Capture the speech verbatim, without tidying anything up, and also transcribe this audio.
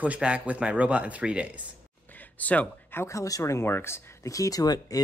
Pushback with my robot in three days. So, how color sorting works, the key to it is